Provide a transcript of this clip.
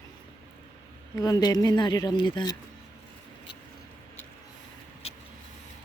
이건 매미나리랍니다.